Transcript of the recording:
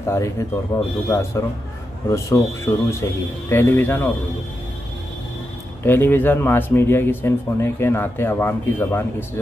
तारीख़ी तौर पर उर्दू का असर रसूख़ शुरू से ही है। टेलीविज़न और उर्दू। Television mass media की सिन्फ़ होने के नाते अवाम की ज़बान किसी।